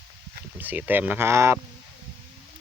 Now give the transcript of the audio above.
4 แต้มนะครับ